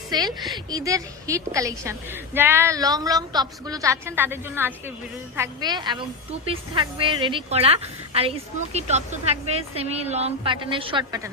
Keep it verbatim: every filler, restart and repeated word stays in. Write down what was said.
Sell, ঈদের hit collection. যারা long long টপসগুলো চাচ্ছেন, তাদের জন্য আজকের ভিডিওতে থাকবে এবং টু পিস থাকবে রেডি করা, আর স্মোকি টপসও থাকবে, সেমি লং প্যাটার্নের, শর্ট প্যাটার্ন।